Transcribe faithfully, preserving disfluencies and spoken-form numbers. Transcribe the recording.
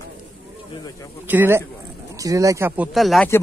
Kirila kirila kapotda laki.